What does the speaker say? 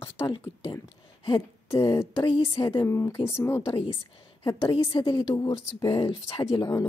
القفطان القدام. هاد الضريس هذا ممكن نسموه ضريس. هاد الضريس هذا اللي دورت بالفتحة ديال العنق.